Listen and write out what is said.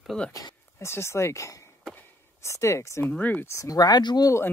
But look, it's just like sticks and roots. Gradual.